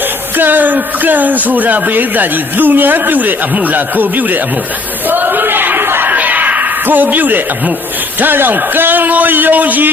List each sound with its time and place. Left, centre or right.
0.3 s speech: right
5.0 s battle cry: right
6.1 s a sound: right
8.2 s speech: right